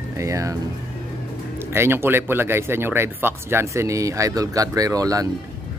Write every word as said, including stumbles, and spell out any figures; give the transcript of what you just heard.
Ayan. Ayan yung kulay pula guys. Ayan yung Red Fox Jansen ni Idol Godfrey Roland.